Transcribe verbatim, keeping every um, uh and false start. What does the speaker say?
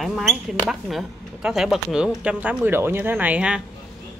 Thoải mái thêm bắt nữa, có thể bật ngửa một trăm tám mươi độ như thế này ha.